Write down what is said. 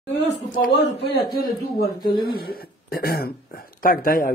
Joško pa važo, pa ja tele duvar televizor. Tak daj.